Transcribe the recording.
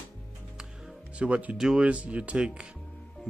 So what you do is you take